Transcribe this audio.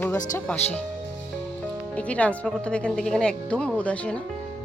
গাছটা পাশে, একে ট্রান্সফার করতে হবে এখান থেকে, এখানে একদম রোদ আসে না।